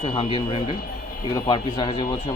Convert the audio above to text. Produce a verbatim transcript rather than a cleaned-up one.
হান্ডিয়ান ব্র্যান্ডের। এগুলো per piece রাখা যাবে হচ্ছে।